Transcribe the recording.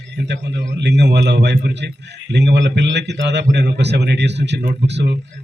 ఇంతకుముందు లింగం వాళ్ళ వైఫ్ గురించి, లింగం వాళ్ళ పిల్లలకి దాదాపు నేను ఒక 7-8 ఇయర్స్ నుంచి నోట్బుక్స్.